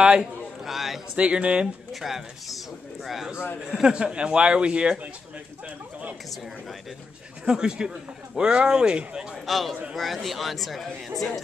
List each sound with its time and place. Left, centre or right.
0.0 s speech: centre
0.7 s a man's voice: centre
1.1 s speech: right
1.9 s speech: centre; by 5.1 s right
7.4 s speech: centre
9.3 s speech: centre